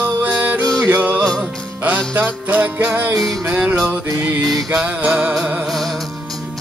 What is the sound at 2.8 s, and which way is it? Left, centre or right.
Music, centre.